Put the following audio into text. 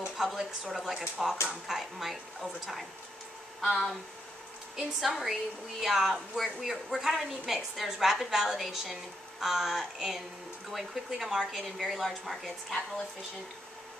Public sort of like a Qualcomm might over time. In summary, we're kind of a neat mix. There's rapid validation and going quickly to market in very large markets, capital efficient.